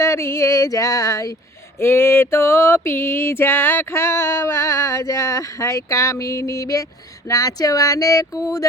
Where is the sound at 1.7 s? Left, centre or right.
Left.